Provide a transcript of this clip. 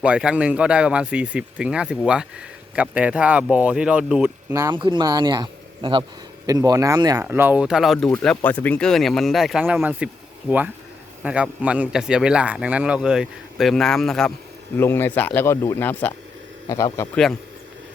ปล่อยครั้งหนึ่งก็ได้ประมาณ 40ถึง50 หัว กับแต่ถ้าบ่อที่เราดูดน้ำขึ้นมาเนี่ยนะครับเป็นบ่อน้ำเนี่ยถ้าเราดูดแล้วปล่อยสปริงเกอร์เนี่ยมันได้ครั้งละประมาณ10 หัว นะครับ มันจะเสียเวลาดังนั้นเราเลยเติมน้ำนะครับ ลงในสระแล้วก็ดูดน้ำสระ นะครับกับเครื่อง